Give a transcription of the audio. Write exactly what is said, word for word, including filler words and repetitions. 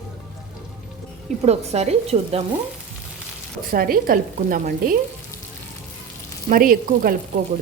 ఇప్పుడు ఒకసారి చూద్దాము. ఒకసారి కలుపుకుందామండి. మరి ఎక్కువ కలుపుకోకూడదు.